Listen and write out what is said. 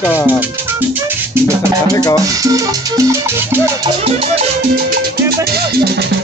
De Santaneca, vamos.